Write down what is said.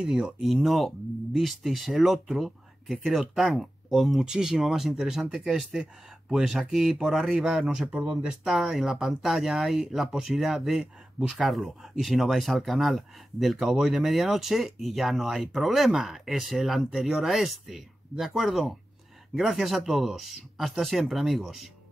Y no visteis el otro, que creo tan o muchísimo más interesante que este, pues aquí por arriba, no sé por dónde está, en la pantalla hay la posibilidad de buscarlo. Y si no, vais al canal del Cowboy de Medianoche y ya no hay problema, es el anterior a este, ¿de acuerdo? Gracias a todos. Hasta siempre, amigos.